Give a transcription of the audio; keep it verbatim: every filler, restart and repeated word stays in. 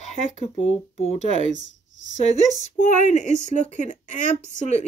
Impeccable Bordeaux. So this wine is looking absolutely